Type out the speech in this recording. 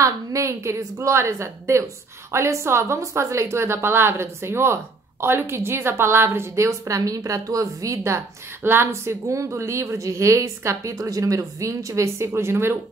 Amém, queridos, glórias a Deus. Olha só, vamos fazer a leitura da palavra do Senhor? Olha o que diz a palavra de Deus para mim e para a tua vida. Lá no segundo livro de Reis, capítulo de número 20, versículo de número